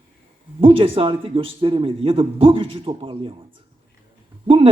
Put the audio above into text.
Bu cesareti gösteremedi ya da bu gücü toparlayamadı. Bunun